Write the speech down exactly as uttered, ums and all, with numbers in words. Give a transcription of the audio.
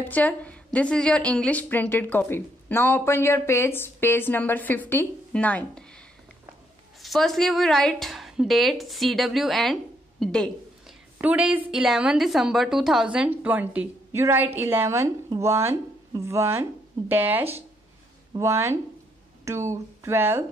Lecture. This is your English printed copy. Now open your page, page number fifty-nine. Firstly, we write date, C W and day. Today is eleven December two thousand twenty. You write eleven one one dash one two twelve.